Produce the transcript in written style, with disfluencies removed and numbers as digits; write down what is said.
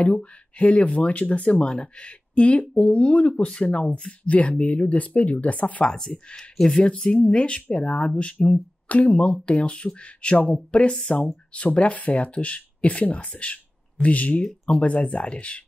Relevante da semana e o único sinal vermelho desse período, dessa fase. Eventos inesperados e um climão tenso jogam pressão sobre afetos e finanças. Vigie ambas as áreas.